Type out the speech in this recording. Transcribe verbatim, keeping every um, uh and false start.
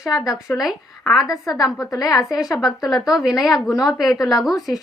దక్షులై ఆదర్శ దంపతులై అశేష భక్తులతో వినయ గుణోపేతులగు. శిష్యు.